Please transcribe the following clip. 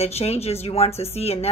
The changes you want to see in